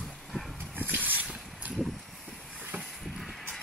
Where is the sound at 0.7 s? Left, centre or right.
Right.